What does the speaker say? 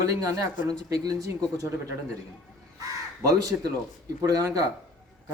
శివలింగాన్ని అక్కడ నుంచి పెకిలించి ఇంకొక చోట పెట్టడం జరిగింది. భవిష్యత్తులో ఇప్పుడు కనుక.